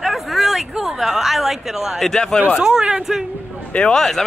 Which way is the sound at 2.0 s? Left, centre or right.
Centre.